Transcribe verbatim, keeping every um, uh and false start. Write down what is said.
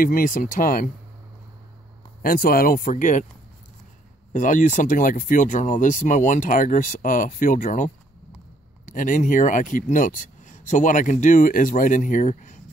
Me some time, and so I don't forget, is I'll use something like a field journal. This is my OneTigris uh, field journal, and in here I keep notes. So what I can do is write in here.